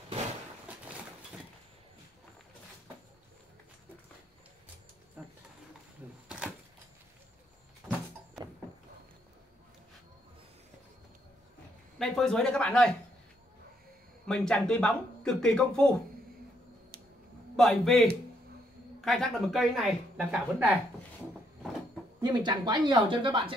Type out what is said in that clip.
Đây phơi dưới đây các bạn ơi. Mình chàng túi bóng cực kỳ công phu. Bởi vì khai thác được một cây này là cả vấn đề. Nhưng mình chẳng quá nhiều cho nên các bạn sẽ.